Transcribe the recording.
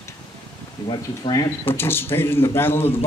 He went through France, participated in the Battle of the